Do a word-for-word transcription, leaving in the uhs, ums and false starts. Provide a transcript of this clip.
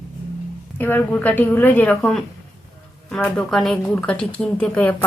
এবার গুড়কাঠিগুলো যেরকম আমরা দোকানে গুড়কাঠি কিনতে।